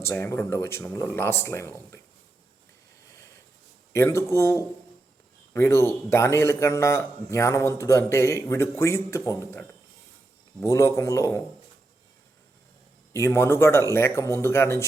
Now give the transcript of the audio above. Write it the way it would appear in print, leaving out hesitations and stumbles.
అధ్యాయం 2వ వచనంలో లాస్ట్ లైన్లో ఉంది. ఎందుకు వీడు దానియేలు కన్నా జ్ఞానవంతుడు అంటే వీడు కుయుక్తి పొందుతాడు. భూలోకంలో ఈ మనుగడ లేక ముందుగా నుంచి.